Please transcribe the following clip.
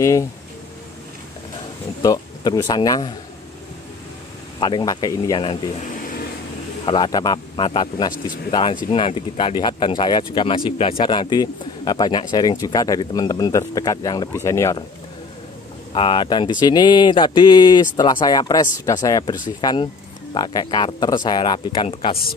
Untuk terusannya paling pakai ini ya nanti. Kalau ada mata tunas di seputaran sini nanti kita lihat, dan saya juga masih belajar nanti banyak sharing juga dari teman-teman terdekat yang lebih senior. Dan di sini tadi setelah saya press sudah saya bersihkan pakai karter, saya rapikan bekas.